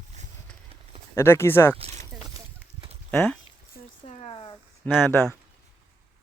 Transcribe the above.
এটা কি শাক? হ্যাঁ, না এটা।